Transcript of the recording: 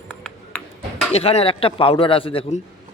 এখানে আর একটা পাউডার আছে দেখুন।